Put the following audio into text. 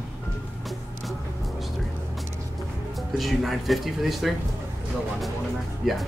Those three. Did you do 950 for these three? Is the London one in there? Yeah.